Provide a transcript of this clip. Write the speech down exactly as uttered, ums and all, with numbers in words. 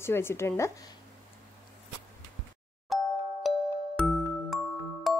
വെച്ചിട്ടുണ്ട്.